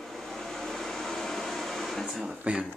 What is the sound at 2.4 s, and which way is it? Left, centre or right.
Speech, centre.